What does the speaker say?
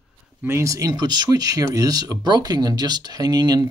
Mains input switch here is broken and just hanging and